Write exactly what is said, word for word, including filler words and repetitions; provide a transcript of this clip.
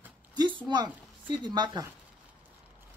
This one, see the marker.